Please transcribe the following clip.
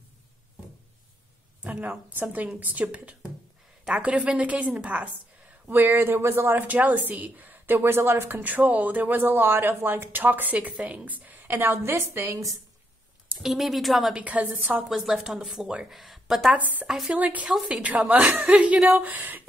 I don't know, something stupid. That could have been the case in the past, where there was a lot of jealousy, there was a lot of control, there was a lot of like toxic things. And now these things, it may be drama because the sock was left on the floor, but that's, I feel like, healthy drama, you know?